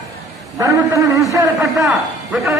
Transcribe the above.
జరుగుతున్న విషయాల పట్ల ఇక్కడ.